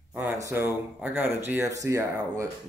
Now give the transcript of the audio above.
Alright, so I got a GFCI outlet.